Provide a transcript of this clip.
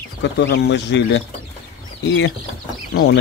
в котором мы жили. И, ну, он